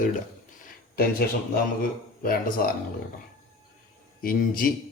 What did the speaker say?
ഇടുക. ഇട്ടതിന് ശേഷം നമുക്ക് വേണ്ട സാധനങ്ങൾ കേട്ടോ. ഇഞ്ചി.